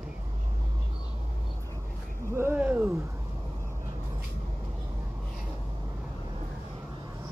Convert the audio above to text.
Whoa.